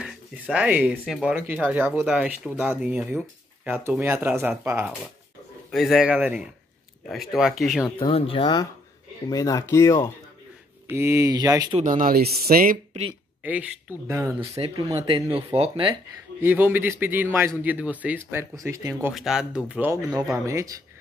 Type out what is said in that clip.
Isso aí, simbora que já já vou dar uma estudadinha, viu? Já tô meio atrasado pra aula. Pois é, galerinha. Já estou aqui jantando já, comendo aqui, ó. E já estudando ali, sempre estudando, sempre mantendo meu foco, né? E vou me despedindo mais um dia de vocês. Espero que vocês tenham gostado do vlog novamente.